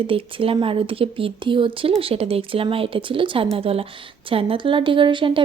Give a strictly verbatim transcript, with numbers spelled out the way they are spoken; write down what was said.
দেখছিলাম, আর ওদিকে বৃদ্ধি হচ্ছিলো সেটা দেখছিলাম। আর এটা ছিল ছাদনাতলা। ছাদনাতলার ডেকোরেশনটা।